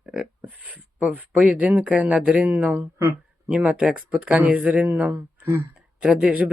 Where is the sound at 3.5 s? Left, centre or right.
Centre.